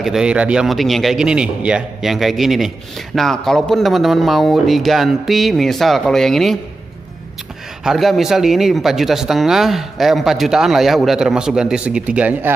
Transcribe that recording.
Gitu, radial mounting yang kayak gini nih ya, yang kayak gini nih. Nah, kalaupun teman-teman mau diganti, misal kalau yang ini harga misal di ini 4,5 juta, 4 jutaan lah ya, udah termasuk ganti segitiganya,